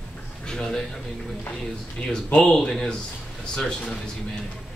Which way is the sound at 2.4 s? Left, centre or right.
Centre.